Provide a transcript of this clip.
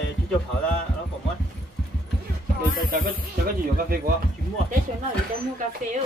Chú cho phở ra nó còn mất. Cho cái gì cà phê của? Chú mua. Để cho nó cho mua cà phê.